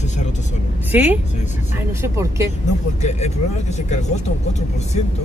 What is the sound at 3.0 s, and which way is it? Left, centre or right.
Speech, left.